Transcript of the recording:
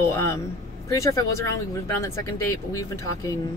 Pretty sure if I was around, we would have been on that second date, but we've been talking.